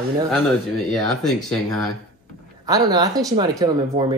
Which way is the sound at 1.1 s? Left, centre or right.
Centre.